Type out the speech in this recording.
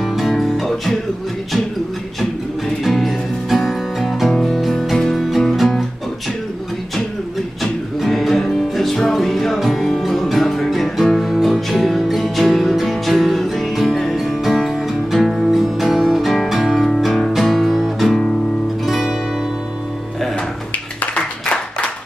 Oh, Julie, Julie, Juliet. Oh, Julie, Julie, Juliet. This Romeo will not forget. Oh, Julie, Julie, Juliet. Yeah.